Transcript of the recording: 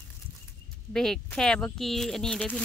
เบรกแค่บ่กี่อันนี้เด้อพี่